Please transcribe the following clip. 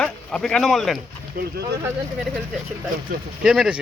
আপনি কেন মারলেন? আমার হাজব্যান্ডকে মেরে ফেলতে চাইছিল তাই। কে মেরেছে?